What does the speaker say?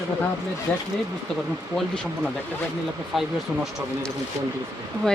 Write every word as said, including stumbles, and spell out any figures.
কথা আপনি দেখলে বুঝতে পারবেন কোয়ালিটি সম্পূর্ণ। একটা ব্যাগ নিলে আপনি ফাইভ ইয়ার্সও নষ্ট হবে না, এরকম কোয়ালিটি।